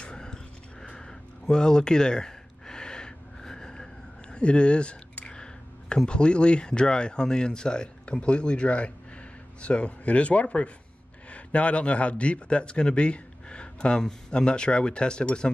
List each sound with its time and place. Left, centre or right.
0.0 s a sound: centre
1.5 s gasp: centre
6.0 s a man's voice: centre